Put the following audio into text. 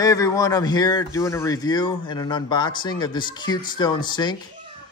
Hey everyone, I'm here doing a review and an unboxing of this Cutestone sink.